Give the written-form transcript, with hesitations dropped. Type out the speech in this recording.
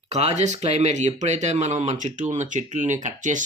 Causes climate, ఎప్పుడైతే మనం మన చుట్టూ ఉన్న చెట్లని కట్ చేసి.